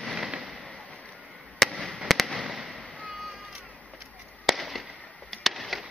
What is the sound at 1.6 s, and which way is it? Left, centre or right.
Fireworks, centre.